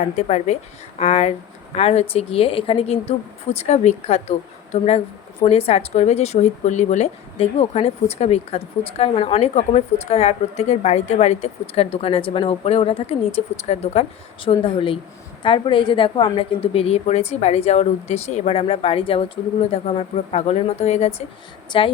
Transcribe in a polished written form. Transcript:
জানতে পারবে। আর আর হচ্ছে গিয়ে এখানে কিন্তু ফুচকা বিখ্যাত। তোমরা ফোনে সার্চ করবে যে শহীদপল্লী বলে, দেখবে ওখানে ফুচকা বিখ্যাত। ফুচকা মানে অনেক রকমের ফুচকা হয়, আর প্রত্যেকের বাড়িতে বাড়িতে ফুচকার দোকান আছে, মানে ওপরে ওরা থাকে, নিচে ফুচকার দোকান সন্ধ্যা হলেই। তারপরে এই যে দেখো আমরা কিন্তু বেরিয়ে পড়েছি বাড়ি যাওয়ার উদ্দেশ্যে। এবার আমরা বাড়ি যাবো। চুলগুলো দেখো আমার পুরো পাগলের মতো হয়ে গেছে। যাই।